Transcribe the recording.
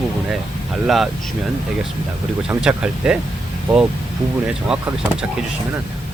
부분에 발라주면 되겠습니다. 그리고 장착할 때 그 부분에 정확하게 장착해 주시면.